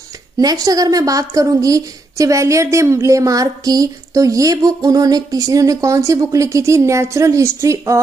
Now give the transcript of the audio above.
Next अगर मैं बात करूंगी चेवेलियर दे लेमार्क की, तो ये बुक उन्होंने कौन सी बुक लिखी थी? Natural history.